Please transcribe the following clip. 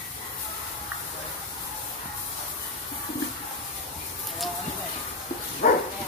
(no speech)